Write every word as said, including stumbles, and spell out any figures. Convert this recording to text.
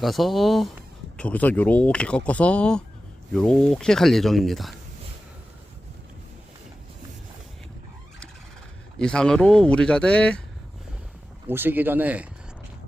가서 저기서 요렇게 꺾어서 요렇게 갈 예정입니다. 이상으로 우리자대 오시기 전에.